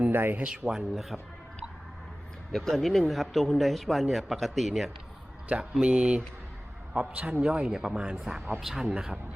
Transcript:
Hyundai H1 นะครับ เดี๋ยวเกริ่นนิดนึงนะครับ ตัว Hyundai H1 เนี่ยปกติเนี่ย จะมี ออปชันย่อยเนี่ยประมาณ 3 ออปชันนะครับ